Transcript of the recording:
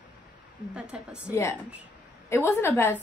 That type of Yeah. It wasn't a bad.